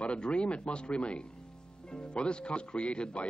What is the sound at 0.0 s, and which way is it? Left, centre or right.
Speech, left.